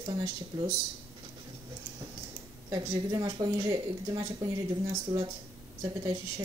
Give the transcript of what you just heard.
12+. Także gdy macie poniżej 12 lat, zapytajcie się.